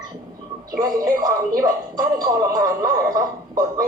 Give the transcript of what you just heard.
ด้วยความที่แบบท่านทรมานมากนะคะอดไม่